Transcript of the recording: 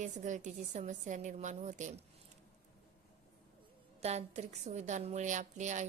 केस गळतीची समस्या निर्माण होते. तांत्रिक सुविधांमुळे आपले.